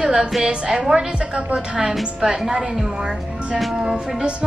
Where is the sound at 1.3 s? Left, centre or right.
Right.